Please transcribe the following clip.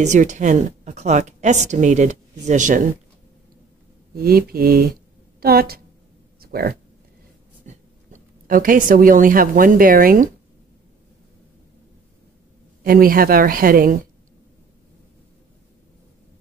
Is your 10 o'clock estimated position. EP dot square. Okay, so we only have one bearing and we have our heading.